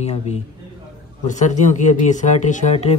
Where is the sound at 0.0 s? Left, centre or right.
Centre.